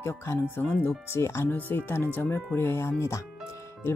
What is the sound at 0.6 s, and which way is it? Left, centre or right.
Speech, left.